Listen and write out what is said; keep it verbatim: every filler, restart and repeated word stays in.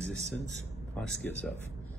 Existence? Ask yourself.